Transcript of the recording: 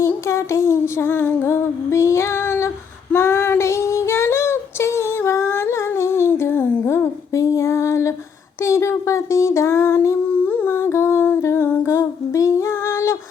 వెంకటేశ గొబ్బియాలో మాడీగలొచ్చే వాళ్ళ లేదు గొబ్బియాలో. తిరుపతి దానిమ్మ గోరు గొబ్బియాలో.